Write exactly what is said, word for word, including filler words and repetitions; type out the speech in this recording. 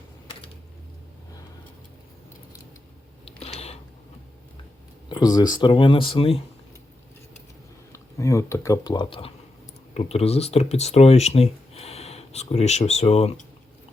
Резистор винесений. І от така плата. Тут резистор підстроєчний, скоріше всього.